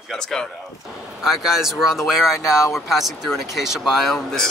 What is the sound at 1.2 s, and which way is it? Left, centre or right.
Speech, centre.